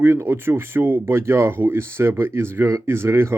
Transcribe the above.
Він оцю всю бодягу із себе ізригав.